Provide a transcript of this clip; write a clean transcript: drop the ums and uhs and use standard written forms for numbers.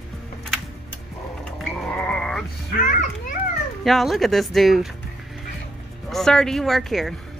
You all, look at this dude. Sir, do you work here?